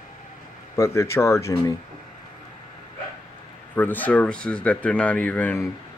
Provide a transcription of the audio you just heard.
But they're charging me for the services that they're not even